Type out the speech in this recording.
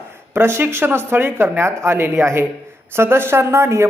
प्रशिक्षणस्थळी करण्यात आलेली आहे. सदस्यांना नियम.